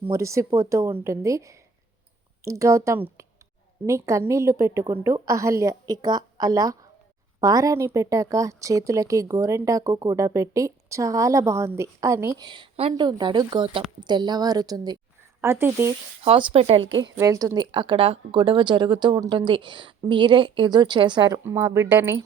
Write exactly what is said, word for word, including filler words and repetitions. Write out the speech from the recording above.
మురిసిపోతూ ఉంటుంది గౌతమ్ ని కన్నీళ్లు పెట్టుకుంటూ అహల్య. ఇక అలా పారాని పెట్టాక చేతులకి గోరెంటాకు కూడా పెట్టి చాలా బాగుంది అని అంటూ ఉంటాడు గౌతమ్. తెల్లవారుతుంది. అతిథి హాస్పిటల్కి వెళ్తుంది. అక్కడ గొడవ జరుగుతూ ఉంటుంది. మీరే ఏదో చేశారు మా బిడ్డని.